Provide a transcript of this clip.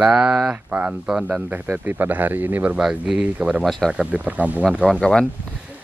Nah, Pak Anton dan Teh Teti pada hari ini berbagi kepada masyarakat di perkampungan kawan-kawan.